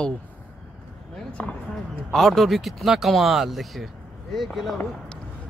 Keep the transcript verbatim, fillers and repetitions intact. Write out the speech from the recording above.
Outdoor भी कितना कमाल, देखिए।